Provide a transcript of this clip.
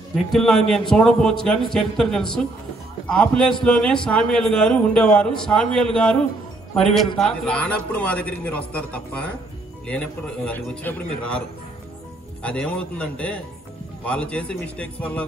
వ్యక్తులు నాకు నేను చూడకపోవచ్చు కానీ చరిత్ర తెలుసు. ఆ ప్లేస్లోనే సామ్యూయేల్ గారు ఉండేవారు. సామ్యూయేల్ గారు మరి వీళ్ళ రానప్పుడు మా దగ్గరికి మీరు వస్తారు తప్ప లేనప్పుడు అది వచ్చినప్పుడు మీరు రారు. అదేమవుతుందంటే వాళ్ళు చేసే మిస్టేక్స్ వల్ల.